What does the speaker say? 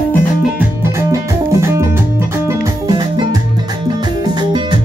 (no speech)